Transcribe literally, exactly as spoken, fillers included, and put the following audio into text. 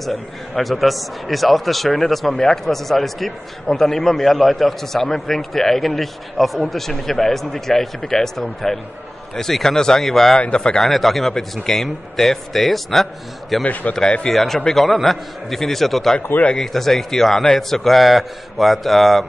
Sein. Also das ist auch das Schöne, dass man merkt, was es alles gibt und dann immer mehr Leute auch zusammenbringt, die eigentlich auf unterschiedliche Weisen die gleiche Begeisterung teilen. Also ich kann nur sagen, ich war in der Vergangenheit auch immer bei diesen Game Dev Days, ne? Die haben ja vor drei, vier Jahren schon begonnen, ne? Und ich finde es ja total cool eigentlich, dass eigentlich die Johanna jetzt sogar eine Art äh,